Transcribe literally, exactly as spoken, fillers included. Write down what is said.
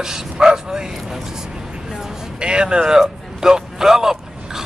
Especially in a developed.